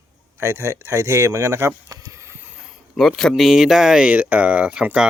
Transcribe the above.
ไทเทเหมือนกันนะครับ รถคันนี้ได้ ทำการ